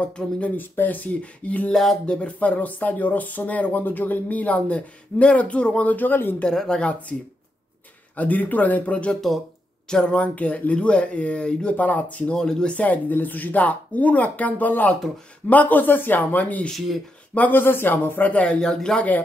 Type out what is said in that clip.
4 milioni spesi in LED per fare lo stadio rosso-nero quando gioca il Milan, nero-azzurro quando gioca l'Inter. Ragazzi, addirittura nel progetto c'erano anche i due palazzi, no? Le due sedi delle società, uno accanto all'altro. Ma cosa siamo, amici? Ma cosa siamo, fratelli? Al di là che